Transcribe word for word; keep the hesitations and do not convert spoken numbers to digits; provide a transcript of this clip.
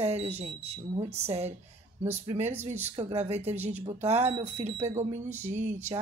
Sério, gente, muito sério. Nos primeiros vídeos que eu gravei, teve gente que botou: ah, meu filho pegou meningite.